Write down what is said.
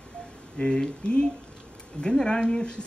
I generalnie wszystkie